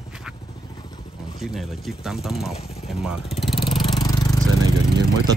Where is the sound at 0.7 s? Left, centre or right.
Centre.